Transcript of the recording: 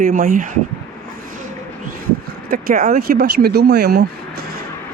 Таке, але хіба ж ми думаємо?